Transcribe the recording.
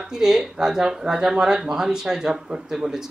রাত্রিরে রাজা মহারাজ মহানিশায় জপ করতে বলেছে।